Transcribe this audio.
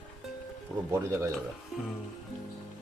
পুরো বডি দেখা যাবে।